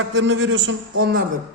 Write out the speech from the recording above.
Ayaklarını veriyorsun. Onlar da.